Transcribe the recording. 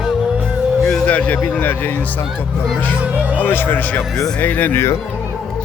Yüzlerce, binlerce insan toplanmış. Alışveriş yapıyor, eğleniyor.